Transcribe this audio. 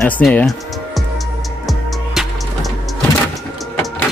S-nya ya.